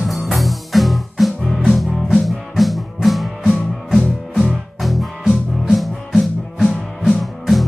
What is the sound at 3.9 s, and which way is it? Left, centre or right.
Music, centre.